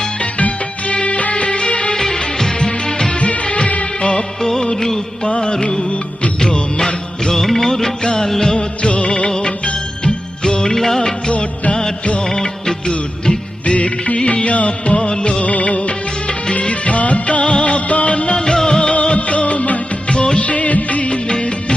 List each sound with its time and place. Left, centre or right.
0.2 s music of bollywood: left
1.0 s music: left
3.2 s music of bollywood: left
4.1 s music of bollywood: centre
8.0 s music: left
8.8 s music: left
10.8 s music of bollywood: centre
11.3 s music of bollywood: left
12.2 s music of bollywood: centre
13.7 s music of bollywood: left
20.1 s music of bollywood: left
20.4 s music of bollywood: left
21.1 s music of bollywood: left